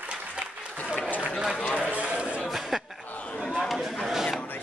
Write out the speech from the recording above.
You know, and I